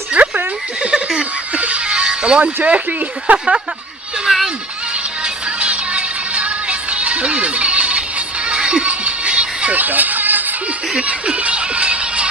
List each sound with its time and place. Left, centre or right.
0.2 s a sound: right
0.8 s a sound: right
1.5 s speech: right
4.3 s music: centre
5.2 s music: right
9.8 s music: right
11.0 s music: right